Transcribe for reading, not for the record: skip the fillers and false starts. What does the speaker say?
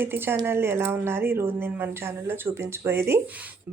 Channel ఎలా ఉన్నారు? ఈరోజు నేను మన ఛానల్లో చూపించబోయేది.